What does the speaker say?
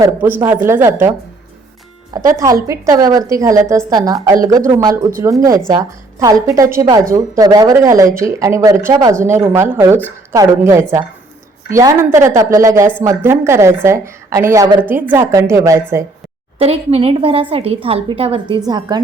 खरपूस भाजलं जातं. आता थालपीठ तव्यावरती घालत असताना अलगद रुमाल उचलून घ्यायचा, थालपीठाची बाजू तव्यावर घालायची आणि वरच्या बाजूने रुमाल हळूच काढून घ्यायचा. यानंतर आता आपल्याला गॅस मध्यम करायचा आहे आणि यावरती झाकण ठेवायचं आहे. तर एक मिनिटभरासाठी थालपीठावरती झाकण.